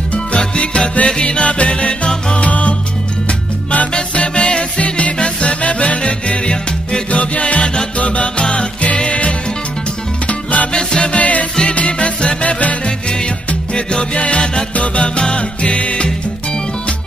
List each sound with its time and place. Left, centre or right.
0.4 s music: left
2.4 s salsa music: left
3.3 s music: left
4.1 s music: left
7.1 s music: left
10.2 s music: left
10.7 s music: left
11.1 s music: left
12.4 s music: left
14.1 s music: left